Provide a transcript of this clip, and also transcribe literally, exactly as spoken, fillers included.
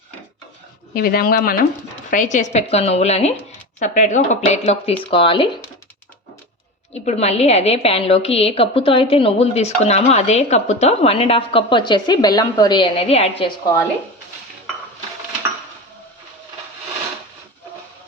ఈ విధంగా మనం ఫ్రై చేసి పెట్టుకున్న నువ్వులని సపరేట్గా ఒక ప్లేట్లోకి తీసుకోవాలి. ఇప్పుడు మళ్ళీ అదే ప్యాన్లోకి ఏ కప్పుతో అయితే నువ్వులు తీసుకున్నామో అదే కప్పుతో one and half cup వచ్చేసి బెల్లం పొడి అనేది యాడ్ చేసుకోవాలి.